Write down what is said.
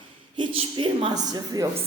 Hiçbir masrafı yok.